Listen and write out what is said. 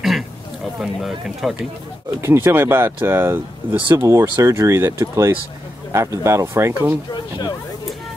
Up in Kentucky. Can you tell me about the Civil War surgery that took place after the Battle of Franklin?